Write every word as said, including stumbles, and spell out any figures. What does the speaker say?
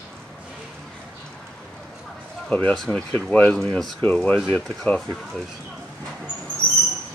Probably asking the kid, why isn't he in school? Why is he at the coffee place?